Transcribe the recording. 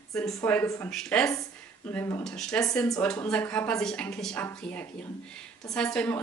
Sind Folge von Stress. Und wenn wir unter Stress sind, sollte unser Körper sich eigentlich abreagieren. Das heißt, wenn wir